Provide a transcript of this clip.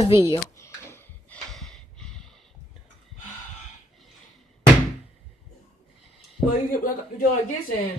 Video. Well, you do like this and.